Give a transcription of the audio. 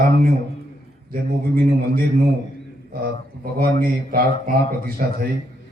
રામનું જન્મભૂમિનું મંદિરનું ભગવાનની પ્રાણ પ્રતિષ્ઠા થઈ.